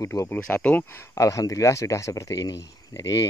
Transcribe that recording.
2021, alhamdulillah sudah seperti ini. Jadi.